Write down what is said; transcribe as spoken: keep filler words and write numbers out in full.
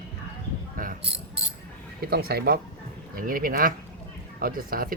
อ่า ที่ต้องใส่บล็อกอย่างนี้นะพี่นะ เราจะสาธิต